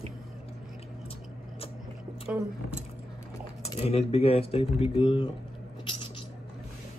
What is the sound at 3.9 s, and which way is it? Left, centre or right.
Speech, left.